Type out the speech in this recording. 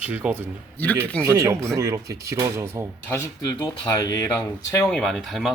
길거든요. 이렇게 긴 건 처음 핀이 옆으로 보네. 이렇게 길어져서 자식들도 다 얘랑 체형이 많이 닮아.